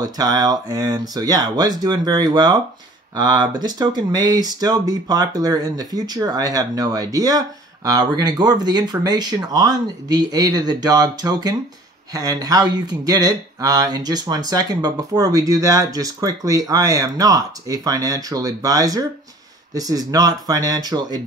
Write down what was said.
Volatile, and so yeah, it was doing very well. But this token may still be popular in the future. I have no idea. We're going to go over the information on the Ada the Dog token and how you can get it in just 1 second. But before we do that, just quickly, I am not a financial advisor. This is not financial advice.